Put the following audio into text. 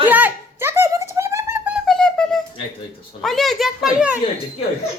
আয়, জ্যাক, আমার কাছে পালিয়ে, পালিয়ে, পালিয়ে, পালিয়ে, পালিয়ে। এই তো, এই তো, শোনো। পালিয়ে আয়, জ্যাক, পালিয়ে আয়। কি হয়েছে, কি হয়েছে?